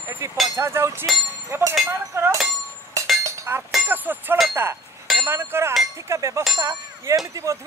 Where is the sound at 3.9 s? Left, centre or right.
Right.